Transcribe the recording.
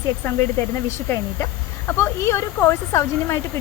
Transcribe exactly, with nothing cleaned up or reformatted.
C exam വേണ്ടി തരുന്ന വിഷു കൈനീട്ടം. അപ്പോൾ ഈ ഒരു കോഴ്സ് സൗജന്യമായിട്ട്.